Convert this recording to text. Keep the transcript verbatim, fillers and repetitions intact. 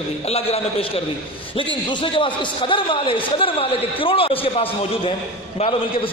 दी, अल्लाह की राह में पेश कर दी। लेकिन दूसरे के पास इस कदर माल है, इस कदर माल है कि करोड़ों उसके पास मौजूद है, मालो मिलकियत।